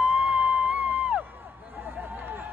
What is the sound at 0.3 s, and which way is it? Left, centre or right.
Music, right.